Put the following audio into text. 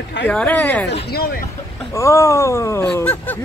प्यारा है। सर्दियों में। ओ।